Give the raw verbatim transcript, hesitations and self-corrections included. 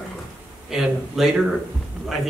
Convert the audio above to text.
And later, I think.